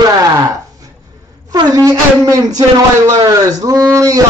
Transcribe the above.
For the Edmonton Oilers, Leon.